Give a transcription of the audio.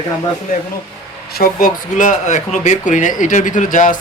আমরা আসলে এখনো সব বক্সগুলো এখনো বের করি না, এটার ভিতরে যা আছে।